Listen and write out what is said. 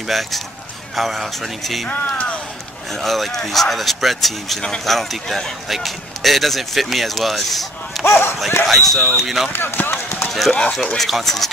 Backs and powerhouse running team, and other like these other spread teams, you know. I don't think that, like, it doesn't fit me as well as like ISO, you know. Yeah, that's what Wisconsin's.